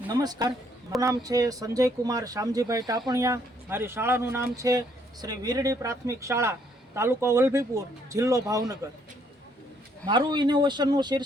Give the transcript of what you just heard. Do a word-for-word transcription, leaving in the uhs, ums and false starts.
નમસ્કાર, મારું નામ છે સંજય કુમાર શામજીભાઈ ટાપણિયા. મારી શાળાનું નામ છે શ્રી વીરડી પ્રાથમિક શાળા, તાલુકો વલભીપુર, જિલ્લો ભાવનગર. મારું ઇનોવેશનનું શીર્ષક.